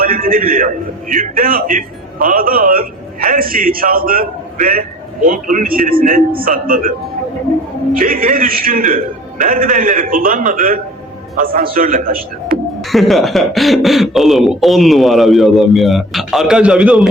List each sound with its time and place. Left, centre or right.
0.0 s a man's voice: right
7.9 s a man's voice: right
12.9 s speech: centre